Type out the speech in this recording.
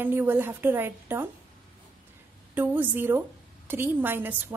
And you will have to write down 2, 0, 3 minus 1.